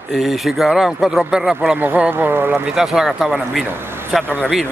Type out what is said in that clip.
Y si quedaban cuatro perras, por lo mejor por la mitad se la gastaban en vino, chatos de vino.